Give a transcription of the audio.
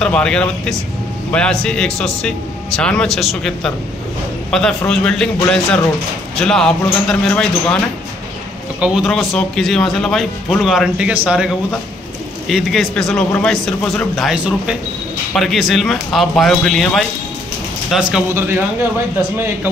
12 11 32 82 180 96 671। पता Firoz building, Bulandshahr road, जिला हापुड़ के अंदर मेरे भाई दुकान है। तो कबूतरों को शौक कीजिए माशाल्लाह भाई, फुल गारंटी के सारे कबूतर। ईद के स्पेशल ऑफर भाई सिर्फ और सिर्फ 250 रुपये पर की सेल में आप बायो के लिए भाई 10 कबूतर दिखाएंगे और भाई 10 में एक।